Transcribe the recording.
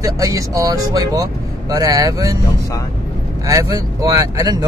The ASR sway bar, but I don't know.